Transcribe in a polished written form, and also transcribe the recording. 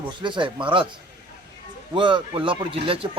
भोसले साहेब महाराज व कोल्हापूर जिल्ह्याचे.